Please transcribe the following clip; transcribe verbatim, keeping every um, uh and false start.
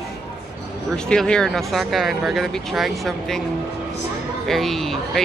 We're still here in Osaka and we're gonna be trying something very famous.